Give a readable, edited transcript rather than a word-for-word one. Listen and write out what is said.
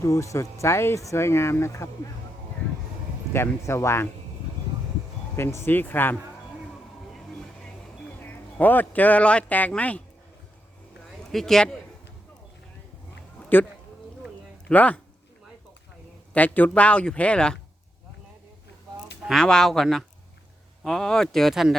ดูสดใสสวยงามนะครับ แจ่มสว่าง เป็นสีคราม โอ้เจอรอยแตกไหม พี่เกียรติ จุด เหรอ แต่จุดวาล์วอยู่เพเหรอ หาวาล์วก่อนนะ อ๋อ เจอท่าน